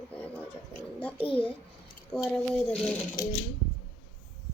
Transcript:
Koyacaklarında iyi. Bu arabayı da böyle koyalım.